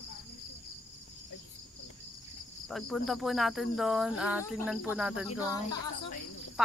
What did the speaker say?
Pagpunta po natin doon, tingnan po natin kung